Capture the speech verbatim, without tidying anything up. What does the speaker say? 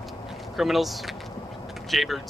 Criminals, jaybirds.